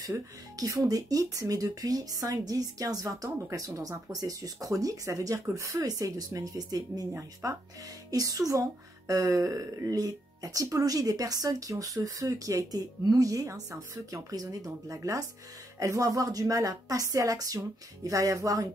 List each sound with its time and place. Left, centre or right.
0.6 s speech: right